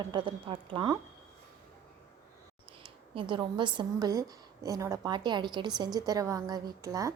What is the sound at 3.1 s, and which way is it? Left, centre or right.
A woman's voice, right.